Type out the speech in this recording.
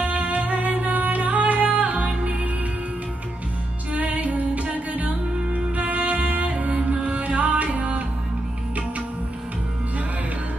Narayani, Jaya Jagadambe Narayani.